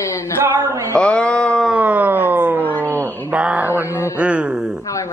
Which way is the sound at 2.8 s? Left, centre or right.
Right.